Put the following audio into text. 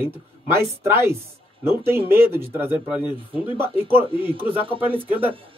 Mas traz, não tem medo de trazer para a linha de fundo e cruzar com a perna esquerda.